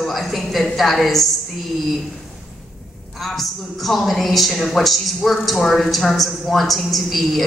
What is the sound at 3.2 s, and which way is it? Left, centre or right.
A man's voice, centre.